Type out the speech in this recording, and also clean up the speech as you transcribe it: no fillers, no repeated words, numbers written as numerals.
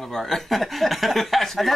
Of art.